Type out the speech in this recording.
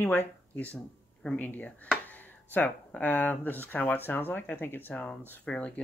Anyway, he's from India. So, this is kind of what it sounds like. I think it sounds fairly good.